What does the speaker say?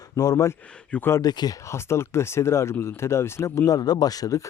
Normal yukarıdaki hastalıklı sedir ağacımızın tedavisine bunlarla da başladık.